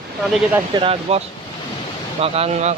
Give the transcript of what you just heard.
Nanti kita istirahat bos. Makan.